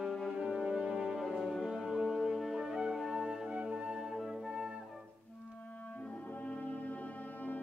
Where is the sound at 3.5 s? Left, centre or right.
Right.